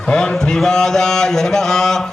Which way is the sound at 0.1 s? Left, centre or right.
Centre.